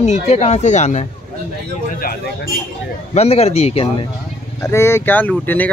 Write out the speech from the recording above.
नीचे कहाँ से जाना है? बंद कर दिए क्या इनने? अरे क्या लूटने का।